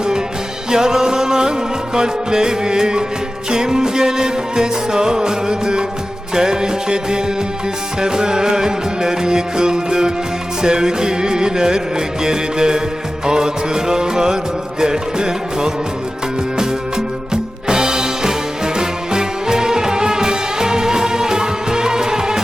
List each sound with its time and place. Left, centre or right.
0.7 s music: right
17.3 s music: right